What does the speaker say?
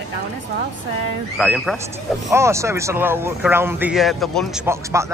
Down as well, so very impressed. Oh, so we just had a little look around the lunchbox back there.